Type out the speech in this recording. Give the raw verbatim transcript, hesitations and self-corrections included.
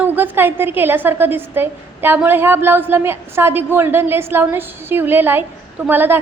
उगाच काहीतरी केल्यासारखं दिसतंय. त्यामुळे ह्या ब्लाऊजला मी साधी गोल्डन लेस लावून शिवलेला आहे. तुम्हाला दाख.